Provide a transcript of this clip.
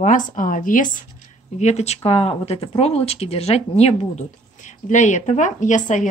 Вас вес веточка вот этой проволочки держать не будут. Для этого я советую.